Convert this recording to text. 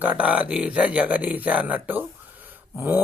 వెంకటాధీశ జగదీశ అన్నట్టు.